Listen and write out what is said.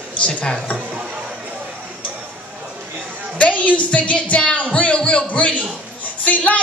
Chicago. They used to get down real, real gritty. See, life.